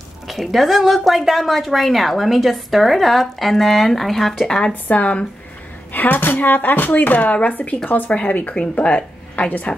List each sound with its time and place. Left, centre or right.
0.3 s a woman's voice: centre
4.9 s a woman's voice: left